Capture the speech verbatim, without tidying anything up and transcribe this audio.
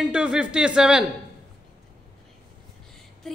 Into fifty seven.